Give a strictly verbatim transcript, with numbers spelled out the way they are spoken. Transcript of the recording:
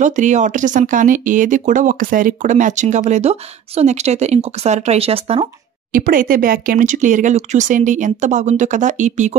Three order చేశాను కానీ ఏది కూడా ఒక్కసారి కూడా మ్యాచింగ్ అవ్వలేదు. సో నెక్స్ట్ అయితే ఇంకొకసారి ట్రై చేస్తాను. ఇప్పుడైతే బ్యాక్ క్యామ్ నుంచి క్లియర్గా లుక్ చూసేయండి, ఎంత బాగుందో కదా ఈ పీకో.